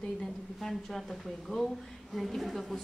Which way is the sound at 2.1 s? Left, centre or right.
Centre.